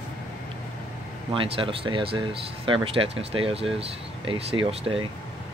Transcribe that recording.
Line set will stay as is. Thermostat's going to stay as is. AC will stay.